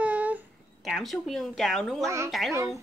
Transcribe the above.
Cảm xúc dâng trào, nước mắt cũng chảy luôn.